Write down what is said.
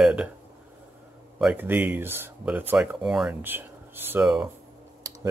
Like these, but it's like orange. So.